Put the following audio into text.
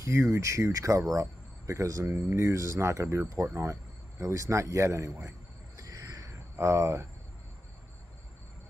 Huge, huge cover-up, because the news is not going to be reporting on it. At least not yet, anyway.